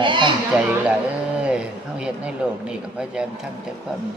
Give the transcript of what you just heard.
ตั้งใจล่ะเอ้ยเฮาเฮ็ดในโลกนี้ก็พยายามทำแต่ความ